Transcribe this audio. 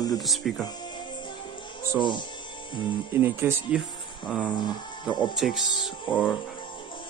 To the speaker. So in a case if the objects or